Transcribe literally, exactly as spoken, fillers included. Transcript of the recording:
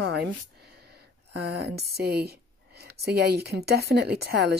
Time uh, and see. So yeah, you can definitely tell as